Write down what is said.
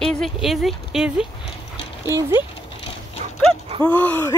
Easy, easy, easy, easy. Good boy.